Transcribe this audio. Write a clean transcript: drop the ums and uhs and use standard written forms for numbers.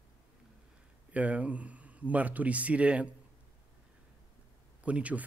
Mărturisire cu niciun